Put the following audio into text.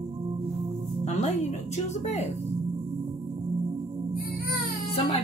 I'm letting you know, choose a path. Somebody.